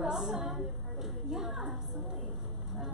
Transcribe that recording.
Yeah, absolutely.